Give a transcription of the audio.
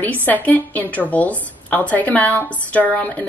30-second intervals. I'll take them out, stir them, and